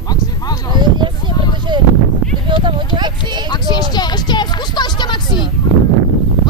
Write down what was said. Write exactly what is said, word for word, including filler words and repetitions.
Maxi, máš ho. No, jasně, protože kdyby ho tam hodil, tak Maxi, ještě, ještě, zkus to ještě, Maxi.